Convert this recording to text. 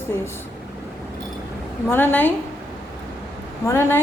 মনে নাই? মনে নাই?